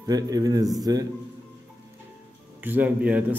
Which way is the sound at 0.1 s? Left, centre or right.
Centre.